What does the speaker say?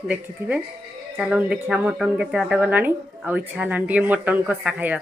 ଦେଖିଥିବେ। ଚାଲନ୍ତୁ ଦେଖିବା ମଟନ୍ କେତେ ବାଟ ଗଲାଣି। ଆଉ ଇଚ୍ଛା ହେଲାଣି ଟିକେ ମଟନ୍ କଷା ଖାଇବା।